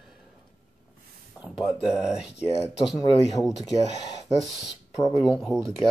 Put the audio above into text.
But yeah, it doesn't really hold together. This probably won't hold together.